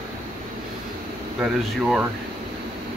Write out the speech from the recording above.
That is your